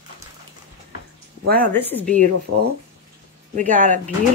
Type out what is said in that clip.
Wow, this is beautiful. We got a beautiful.